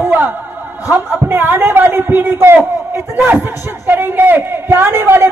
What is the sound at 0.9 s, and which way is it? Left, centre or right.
A man's voice, right.